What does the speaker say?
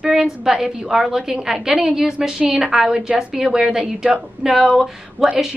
Experience, but if you are looking at getting a used machine, I would just be aware that you don't know what issues